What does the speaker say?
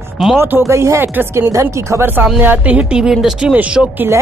मौत हो गई है। एक्ट्रेस के निधन की खबर सामने आते ही टीवी इंडस्ट्री में शोक की लहर।